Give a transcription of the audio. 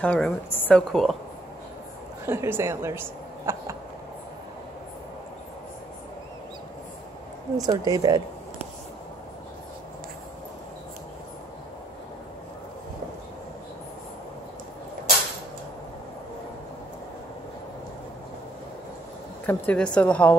Hotel room. It's so cool. There's antlers. There's our daybed. Come through this little hallway.